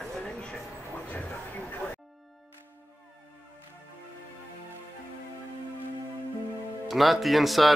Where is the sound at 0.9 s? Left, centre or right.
Left.